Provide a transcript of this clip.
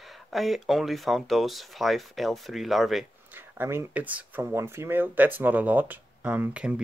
I only found those 5 L3 larvae. I mean, it's from one female, that's not a lot, can be.